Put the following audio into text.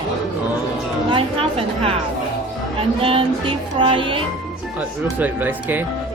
Like half and half. And then deep fry it. It looks like rice cake.